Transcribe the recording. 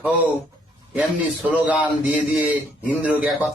এমনি স্লোগান দিয়ে দিয়ে ইন্দ্রকে।